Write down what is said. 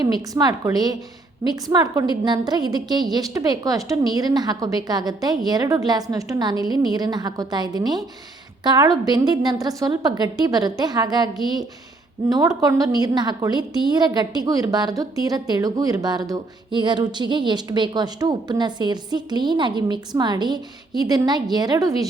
Mix ಮಾಡ್ಕೊಳ್ಳಿ. Mix ಮಾಡ್ಕೊಂಡಿದ್ದ ನಂತರ ಇದಕ್ಕೆ ಎಷ್ಟು ಬೇಕೋ ಅಷ್ಟು ನೀರನ್ನು ಹಾಕೋಬೇಕಾಗತ್ತೆ. 2 ಗ್ಲಾಸ್ನಷ್ಟು ನಾನಿಲ್ಲಿ ನೀರನ್ನು ಹಾಕೋತಾ ಇದ್ದೀನಿ. ಕಾಳು ಬೆಂದಿದ ನಂತರ ಸ್ವಲ್ಪ ಗಟ್ಟಿ ಬರುತ್ತೆ, ಹಾಗಾಗಿ ನೋಡಿಕೊಂಡು ನೀರನ್ನ ಹಾಕ್ಕೊಳ್ಳಿ. ತೀರ ಗಟ್ಟಿಗೂ ಇರಬಾರ್ದು, ತೀರ ತೆಳುಗೂ ಇರಬಾರ್ದು. ಈಗ ರುಚಿಗೆ ಎಷ್ಟು ಬೇಕೋ ಅಷ್ಟು ಉಪ್ಪನ್ನ ಸೇರಿಸಿ ಕ್ಲೀನಾಗಿ ಮಿಕ್ಸ್ ಮಾಡಿ ಇದನ್ನು 2 ವಿಷಲ್.